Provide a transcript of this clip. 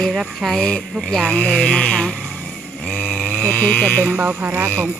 รับใช้ทุกอย่างเลยนะคะ เพื่อที่จะแบ่งเบาภาระของ